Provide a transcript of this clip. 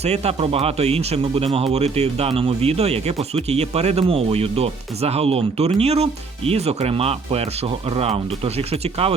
Це та про багато інше ми будемо говорити в даному відео, яке по суті є передмовою до загалом турніру і, зокрема, першого раунду. Тож, якщо цікаво,